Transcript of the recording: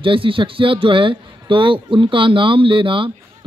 जैसी शख्सियत जो है तो उनका नाम लेना।